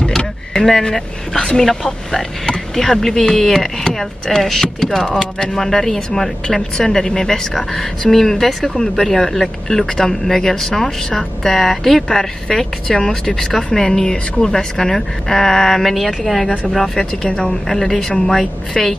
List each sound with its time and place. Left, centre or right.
0.5 s speech: centre